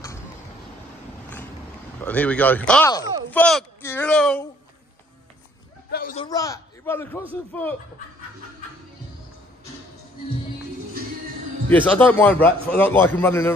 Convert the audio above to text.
And here we go. Oh, fuck, you know. That was a rat. It ran across the foot. Yes, I don't mind rats, but I don't like them running around.